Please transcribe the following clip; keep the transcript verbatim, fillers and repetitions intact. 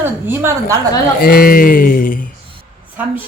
이만 원 날랐다. 에이. 삼십.